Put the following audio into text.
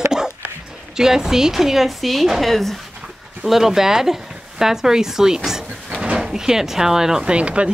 Do you guys see? Can you guys see his little bed? That's where he sleeps. You can't tell, I don't think, but